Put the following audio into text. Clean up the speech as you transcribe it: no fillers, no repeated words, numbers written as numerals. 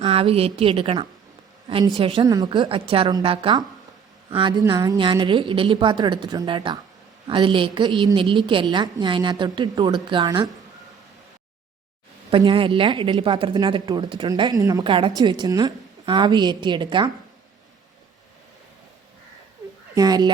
ആവി കയറ്റിയെടുക്കണം. അതിനുശേഷം നമുക്ക് അച്ചാറുണ്ടാക്കാം. ആദ്യം ഞാനൊരു ഇഡലി പാത്രം എടുത്തിട്ടുണ്ട് കേട്ടോ. അതിലേക്ക് ഈ നെല്ലിക്കയെല്ലാം ഞാൻ അതിനകത്തോട്ട് ഇട്ട് കൊടുക്കുകയാണ്. അപ്പം ഞാൻ എല്ലാം ഇഡലി പാത്രത്തിനകത്ത് ഇട്ട് കൊടുത്തിട്ടുണ്ട്. ഇനി നമുക്ക് അടച്ചു വെച്ചൊന്ന് ആവി കയറ്റിയെടുക്കാം. ഞാൻ എല്ലാ